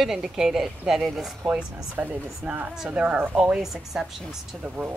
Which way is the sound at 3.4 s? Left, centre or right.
Centre.